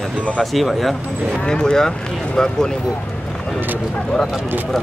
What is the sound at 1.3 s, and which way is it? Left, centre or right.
Speech, centre.